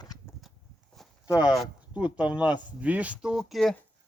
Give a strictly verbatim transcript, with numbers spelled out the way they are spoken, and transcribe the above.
Так, тут у нас дві штуки.